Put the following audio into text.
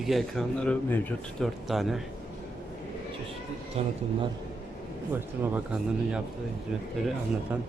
Bilgi ekranları mevcut 4 tane. Çeşitli tanıtımlar, Ulaştırma Bakanlığı'nın yaptığı hizmetleri anlatan.